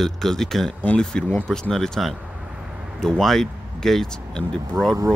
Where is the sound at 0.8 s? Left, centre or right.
Centre.